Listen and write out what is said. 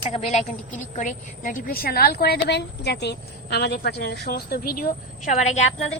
থাকা বেল আইকনটি ক্লিক করে নোটিফিকেশন অল করে দেবেন, যাতে আমাদের পাঠানোর সমস্ত ভিডিও সবার আগে আপনাদের।